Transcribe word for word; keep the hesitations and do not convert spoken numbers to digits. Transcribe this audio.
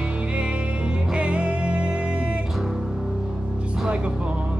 Just like a falling.